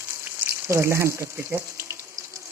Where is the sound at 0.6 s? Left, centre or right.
Right.